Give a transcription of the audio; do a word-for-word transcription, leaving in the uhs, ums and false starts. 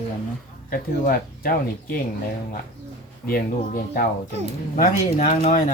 เดือนเนาะ ก็ถือว่าเจ้านี่เก่งเลยน้องละ เลี้ยงลูกเลี้ยงเต้าจน มาพี่นางน้อยนะ.